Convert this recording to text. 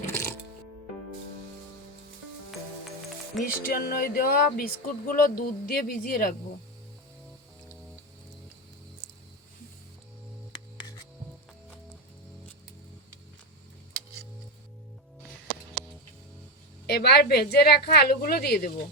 মিষ্টান্ন দেওয়া বিস্কুটগুলো দুধ দিয়ে ভিজিয়ে রাখবো। এবার ভেজে রাখা আলুগুলো দিয়ে দেব।